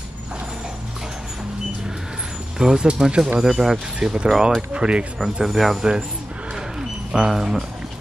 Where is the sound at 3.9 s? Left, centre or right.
Right.